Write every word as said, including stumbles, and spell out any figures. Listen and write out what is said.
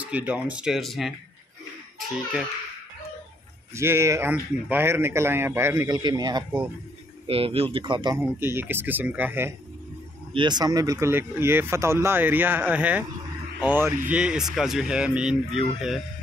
इसकी down stairs हैं, ठीक है। ये हम बाहर निकल आए हैं, बाहर निकल के मैं आपको व्यू दिखाता हूँ कि ये किस किस्म का है। ये सामने बिल्कुल एक ये फ़तेहुल्लाह एरिया है और ये इसका जो है मेन व्यू है।